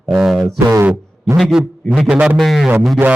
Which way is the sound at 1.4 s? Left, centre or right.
Centre.